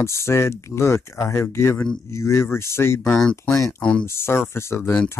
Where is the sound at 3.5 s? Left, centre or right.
Left.